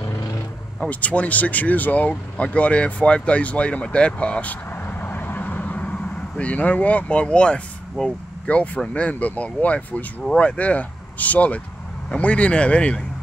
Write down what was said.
I was 26 years old. I got here 5 days later, my dad passed. But you know what? My wife, well, girlfriend then, but my wife was right there, solid. And we didn't have anything.